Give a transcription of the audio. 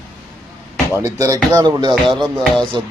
പണിത്തിരക്കിലാണ് പുള്ളി. അത് കാരണം.